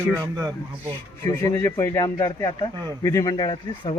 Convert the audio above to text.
आमदार, महापौर. शिवसेनेचे पहिले आमदार ते आता विधिमंडळातले.